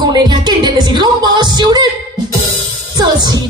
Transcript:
讲你听见电就是拢无收入，做市。